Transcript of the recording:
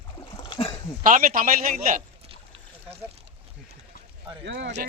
थांब, मी थांबायला सांगितलं.